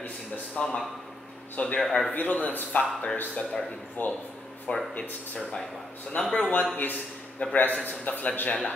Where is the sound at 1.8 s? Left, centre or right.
Centre.